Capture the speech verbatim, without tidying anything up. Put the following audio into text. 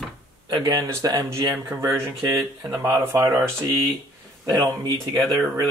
Again, it's the M G M conversion kit and the modified R C. They don't meet together really.